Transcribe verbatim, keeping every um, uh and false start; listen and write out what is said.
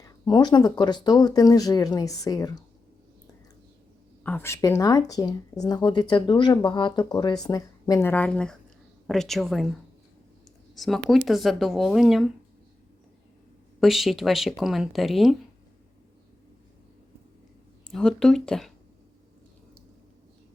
Можна використовувати нежирний сир. А в шпінаті знаходиться дуже багато корисних мінеральних речовин. Смакуйте з задоволенням, пишіть ваші коментарі, готуйте.